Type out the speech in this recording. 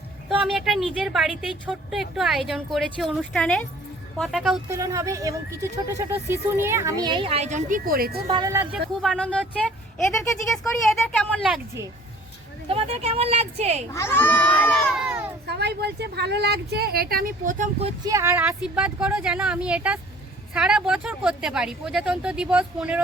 তো আমি একটা নিজের বাড়িতেই ছোট্ট একটু আয়োজন করেছি অনুষ্ঠানের, পতাকা উত্তোলন হবে এবং কিছু ছোট ছোট শিশু নিয়ে আমি এই আয়োজনটি করেছি। খুব ভালো লাগছে, খুব আনন্দ হচ্ছে। এদেরকে জিজ্ঞেস করি এদের কেমন লাগছে, তোমাদের কেমন লাগছে? সবাই বলছে ভালো লাগছে। এটা আমি প্রথম করছি, আর আশীর্বাদ করো যেন আমি এটা সারা বছর করতে পারি। প্রজাতন্ত্র দিবস 15।